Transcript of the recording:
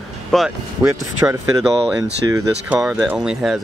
But we have to try to fit it all into this car that only has